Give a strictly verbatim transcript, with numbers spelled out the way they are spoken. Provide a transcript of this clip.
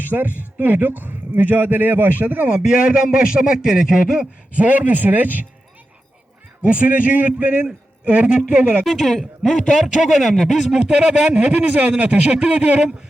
Duyduk, mücadeleye başladık ama bir yerden başlamak gerekiyordu. Zor bir süreç. Bu süreci yürütmenin örgütlü olarak. Çünkü muhtar çok önemli. Biz muhtara ben hepiniz adına teşekkür ediyorum.